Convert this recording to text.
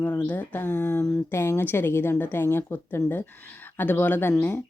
പറയുന്നത് തേങ്ങ ചിരകിയതുണ്ട്, തേങ്ങ കൊത്തുണ്ട്, അതുപോലെ തന്നെ.